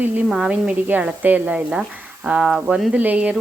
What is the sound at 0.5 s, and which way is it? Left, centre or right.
Speech, centre.